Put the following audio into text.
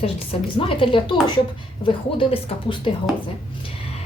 Це ж самі знаєте, для того, щоб виходили з капусти гази.